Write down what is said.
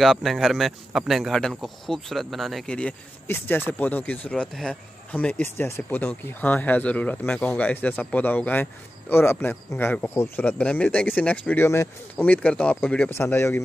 अपने घर में अपने गार्डन को खूबसूरत बनाने के लिए इस जैसे पौधों की ज़रूरत है। हमें इस जैसे पौधों की हाँ है ज़रूरत। मैं कहूँगा इस जैसा पौधा उगाएं और अपने घर को खूबसूरत बनाएं। मिलते हैं किसी नेक्स्ट वीडियो में। उम्मीद करता हूँ आपको वीडियो पसंद आई होगी।